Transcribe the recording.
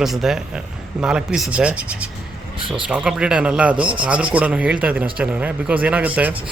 ಇದೆ, ನಾಲ್ಕು ಪೀಸ್ ಇದೆ. So stock update ಏನಲ್ಲ ಅದು, ಆದರೂ ಕೂಡ ನಾನು ಹೇಳ್ತಾ ಇದ್ದೀನಿ ಅಷ್ಟೇ ನಾನು. Because ಏನಾಗುತ್ತೆ.